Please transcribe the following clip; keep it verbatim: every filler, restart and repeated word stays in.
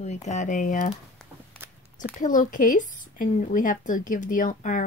We got a, uh, it's a pillowcase, and we have to give the our